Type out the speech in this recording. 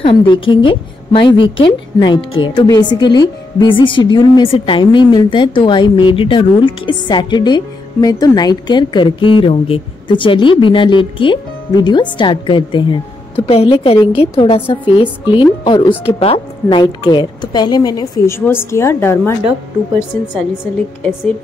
हम देखेंगे my weekend night care. तो basically busy schedule में से टाइम नहीं मिलता है, तो I made it a rule कि सैटरडे मैं तो नाइट केयर करके ही रहूंगी। तो चलिए बिना लेट किए वीडियो स्टार्ट करते हैं। तो पहले करेंगे थोड़ा सा फेस क्लीन और उसके बाद नाइट केयर। तो पहले मैंने फेस वॉश किया Dermadoc 2% salicylic acid.